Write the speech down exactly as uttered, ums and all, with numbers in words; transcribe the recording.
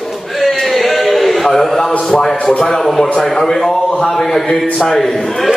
Oh, that, that was quiet. We'll try that one more time. Are we all having a good time?